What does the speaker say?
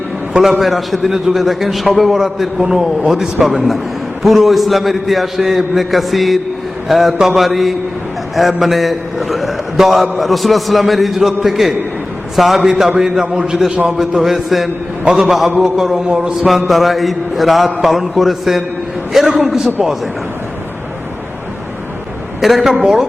খোলাফায়ে রাশেদিনের যুগে দেখেন, শবে বরাতের কোনো হদিস পাবেন না। পুরো ইসলামের ইতিহাসে ইবনে কাসির, তবারি, মানে রাসূলুল্লাহ সাল্লামের হিজরত থেকে সাহাবী তাবেঈনরা মসজিদে সমবেত হয়েছেন, অথবা আবু বকর, ওমর, ওসমান তারা এই রাত পালন করেছেন, এরকম কিছু পাওয়া যায় না। এর একটা বড়